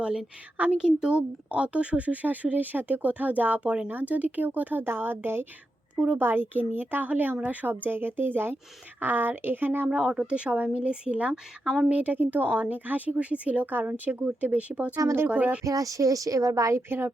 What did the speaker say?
বলেন। আমি কিন্তু অত শ্বশুর শাশুড়ির সাথে কোথাও যাওয়া পড়ে না। যদি কেউ কোথাও দাওয়াত দেয় পুরো বাড়িকে নিয়ে, তাহলে আমরা সব জায়গাতেই যাই। আর এখানে আমরা অটোতে সবাই মিলে ছিলাম। আমার মেয়েটা কিন্তু অনেক হাসি খুশি ছিল, কারণ সে ঘুরতে বেশি পছন্দ আমাদের করে। ঘোরাফেরা শেষ, এবার বাড়ি ফেরার।